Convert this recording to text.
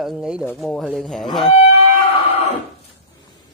Ưng ý được mua thì liên hệ ha.